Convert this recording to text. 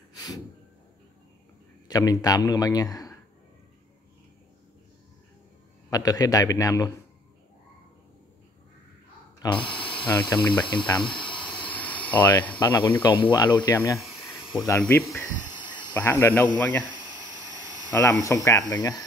108 nữa bác nhé. Bắt được hết đài Việt Nam luôn. Đó, 107 trên 8. Rồi, bác nào có nhu cầu mua alo cho em nhé. Bộ dàn VIP của hãng Denon bác nhé. Nó làm xong cạt được nhé.